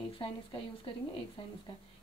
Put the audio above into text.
एक साइन इसका यूज़ करेंगे, एक साइन इसका।